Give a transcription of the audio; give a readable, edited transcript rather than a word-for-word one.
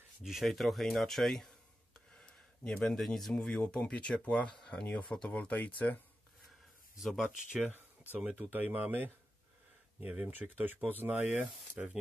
Dzisiaj trochę inaczej. Nie będę nic mówił o pompie ciepła, ani o fotowoltaice. Zobaczcie, co my tutaj mamy. Nie wiem, czy ktoś poznaje. Pewnie.